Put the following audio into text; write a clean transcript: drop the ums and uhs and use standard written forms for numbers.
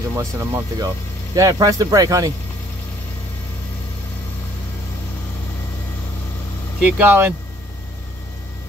Less than a month ago. Yeah, press the brake, honey. Keep going.